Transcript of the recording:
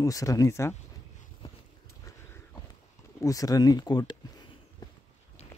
उसरणीचा उसरणी coat.